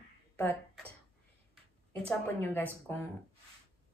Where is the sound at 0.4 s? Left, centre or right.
Centre.